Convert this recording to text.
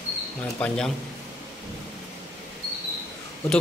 Lumayan panjang. Untuk